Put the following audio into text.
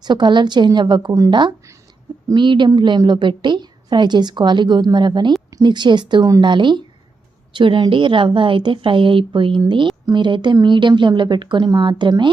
So colour change అవ్వకుండా medium ఫ్లేమ్లో పెట్టి ఫ్రై చేసుకోవాలి. గోధుమ రవ్వని మిక్స్ చేస్తూ ఉండాలి. చూడండి, రవ్వ అయితే ఫ్రై అయిపోయింది. మీరైతే మీడియం ఫ్లేమ్లో పెట్టుకొని మాత్రమే.